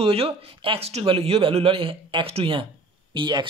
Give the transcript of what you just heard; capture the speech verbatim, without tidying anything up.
हो यो? X two value, यो value ल x to यहाँ। ई एक्स।